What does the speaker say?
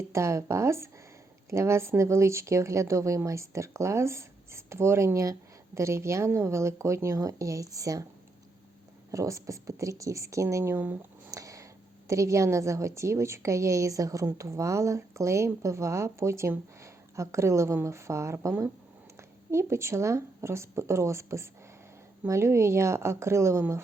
Вітаю вас! Для вас невеличкий оглядовий майстер-клас створення дерев'яного великоднього яйця. Розпис петриківський на ньому. Дерев'яна заготівочка, я її загрунтувала клеєм ПВА, потім акриловими фарбами і почала розпис. Малюю я акриловими